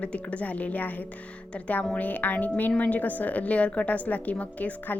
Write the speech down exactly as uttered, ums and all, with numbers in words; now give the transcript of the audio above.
तिकडे झालेले आहेत. तर त्यामुळे आणि मेन म्हणजे कसं, लेअर कट असला की मग केस खाली.